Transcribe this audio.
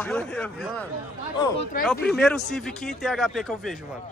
Mano. Oh, é o primeiro Civic THP que eu vejo, mano.